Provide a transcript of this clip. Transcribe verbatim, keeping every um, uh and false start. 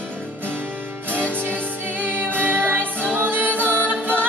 Can't you see we're like soldiers on a